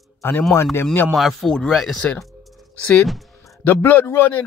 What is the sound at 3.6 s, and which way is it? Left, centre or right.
Speech, left.